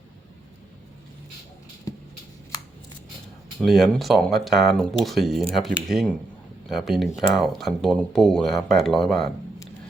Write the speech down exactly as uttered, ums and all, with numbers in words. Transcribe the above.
เหรียญสองอาจารย์หลวงปู่ศรีนะครับผิวหิ้งนะครับปีหนึ่งเก้าทันตัวหลวงปู่นะครับแปดร้อยบาท